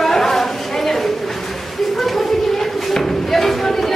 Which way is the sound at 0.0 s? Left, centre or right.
Centre.